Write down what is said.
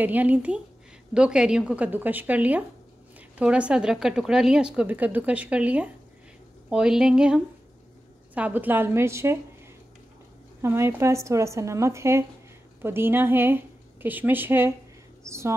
कैरियाँ ली थी, 2 कैरियों को कद्दूकश कर लिया। थोड़ा सा अदरक का टुकड़ा लिया, उसको भी कद्दूकश कर लिया। ऑयल लेंगे हम, साबुत लाल मिर्च है हमारे पास, थोड़ा सा नमक है, पुदीना है, किशमिश है, सौंफ।